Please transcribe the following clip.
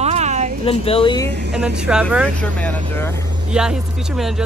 Hi. And then Billy, and then Trevor. The future manager. Yeah, he's the future manager.